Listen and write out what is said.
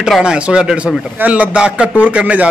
Metre आना है, 100 या 150 मीटर। लद्दाख का टूर करने जा।